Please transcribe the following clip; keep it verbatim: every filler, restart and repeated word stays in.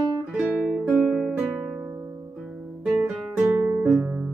(no speech)